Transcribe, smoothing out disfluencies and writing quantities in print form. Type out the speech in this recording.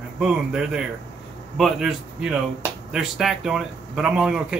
And boom, they're there. But there's, you know, they're stacked on it, but I'm only gonna